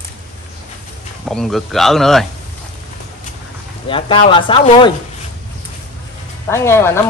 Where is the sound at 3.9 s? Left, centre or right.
Centre.